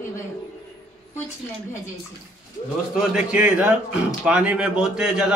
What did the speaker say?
कुछ नहीं भेजै छै। दोस्तों देखिए इधर पानी में बहुत ज्यादा।